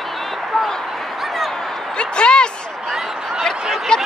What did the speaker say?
Good pass! Get